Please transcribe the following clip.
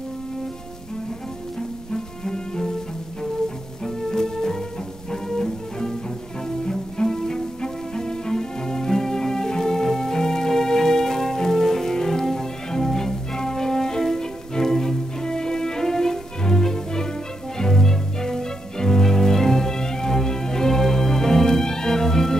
(no speech)